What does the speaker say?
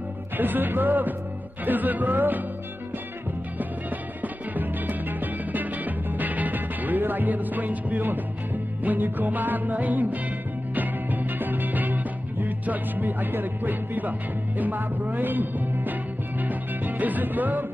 Is it love? Is it love? Well, I get a strange feeling when you call my name. You touch me, I get a great fever in my brain. Is it love?